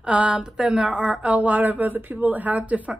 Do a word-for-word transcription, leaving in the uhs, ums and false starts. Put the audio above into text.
Um, but then there are a lot of other people that have different